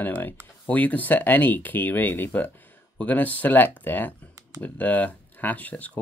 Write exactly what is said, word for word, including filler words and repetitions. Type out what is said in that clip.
Anyway, or you can set any key really, but we're gonna select it with the hash, let's call.